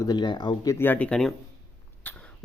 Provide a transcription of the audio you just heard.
झालेली आहे. अवचित या ठिकाणी.